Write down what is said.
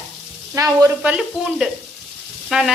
நான் ஒரு பல்லு பூண்டு நான்.